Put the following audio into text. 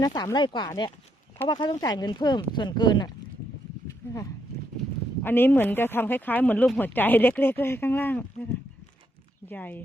นะ3 ไร่กว่าเนี่ย เพราะว่าเขาต้องจ่ายเงินเพิ่มส่วนเกินอ่ะ นี่ค่ะ อันนี้เหมือนจะทำคล้ายๆ เหมือนรูปหัวใจเล็กๆเลยข้างล่างนะคะ ใหญ่